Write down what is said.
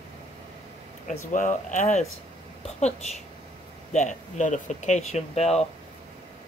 As well as punch that notification bell.